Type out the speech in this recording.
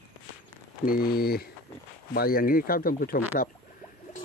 มี ใบอย่างนี้ครับท่านผู้ชมครับ